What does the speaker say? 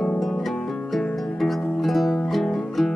(no speech)